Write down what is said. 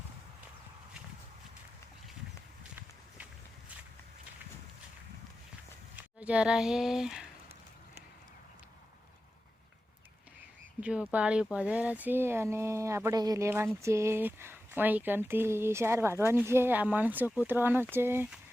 જરા હે જો પાળી પધેલા છે અને આપણે લેવાની છે અહીં કંથી સાર વાઢવાની છે. આ માણસો કૂતરવાનો છે.